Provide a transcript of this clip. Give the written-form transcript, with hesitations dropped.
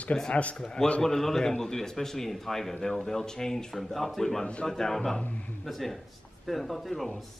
Going to ask that. What a lot of them will do, especially in Tiger, they'll change from the upward one to the down one. 那些，对，到这种。